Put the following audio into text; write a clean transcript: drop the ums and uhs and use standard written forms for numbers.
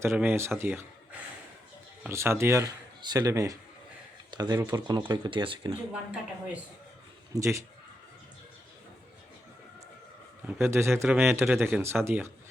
আক্তারের মেয়ে সাদিয়া আর সাদিয়ার ছেলে মেয়ে, তাদের উপর কোনো ক্ষয়ক্ষতি আছে কিনা? জুবান কাটা হয়েছে। জি, ফেরদৌসী আক্তারের মেয়েটারে দেখেন, সাদিয়া।